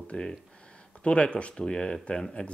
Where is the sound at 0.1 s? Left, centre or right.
Left.